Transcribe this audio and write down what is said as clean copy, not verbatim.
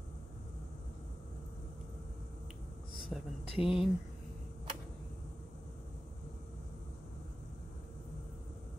17.